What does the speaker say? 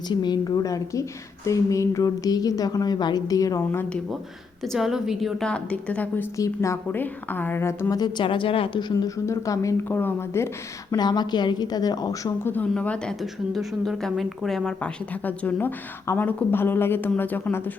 Main road আর কি। তো এই মেইন রোড দিয়েই কিন্তু এখন আমি বাড়ির দিকে রওনা দেবো। তো চলো ভিডিওটা দেখতে থাকো স্কিপ না করে। আর তোমাদের যারা যারা এত সুন্দর সুন্দর কমেন্ট করো আমাদের, মানে আমাকে আর কি, তাদের অসংখ্য ধন্যবাদ এত সুন্দর সুন্দর কমেন্ট করে আমার পাশে থাকার জন্য। আমারও খুব ভালো লাগে তোমরা যখন এত।